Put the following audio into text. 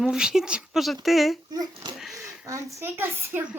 Mówić, może ty? Mam trzy kostiumy.